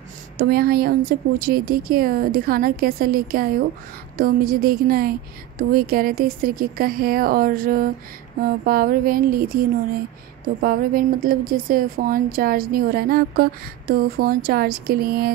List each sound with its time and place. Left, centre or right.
0.4 s a woman's voice: right